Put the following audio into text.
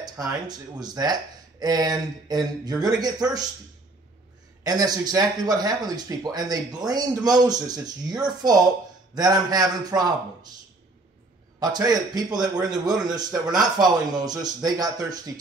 Times it was that, and you're going to get thirsty. And that's exactly what happened to these people. And they blamed Moses. It's your fault that I'm having problems. I'll tell you, people that were in the wilderness that were not following Moses, they got thirsty.